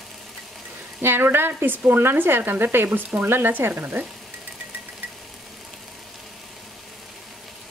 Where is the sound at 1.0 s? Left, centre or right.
Right.